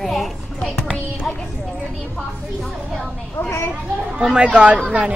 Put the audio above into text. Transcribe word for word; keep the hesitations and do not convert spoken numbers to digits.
Okay, green. If you're the imposter, don't kill me. Okay. Oh my god, run.